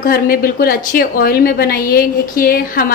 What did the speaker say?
घर में बिल्कुल अच्छे ऑयल में बनाइए। देखिए।